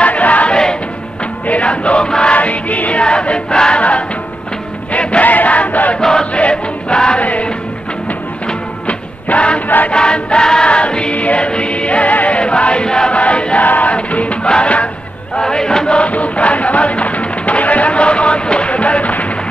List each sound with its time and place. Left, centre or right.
0.0 s choir: left
0.5 s music: left
1.5 s music: left
2.3 s music: left
4.9 s music: left
5.9 s chant: centre
6.3 s choir: left
8.8 s music: left
12.4 s chant: left
13.1 s a sound: left
13.7 s music: left
15.4 s chant: centre
16.0 s music: left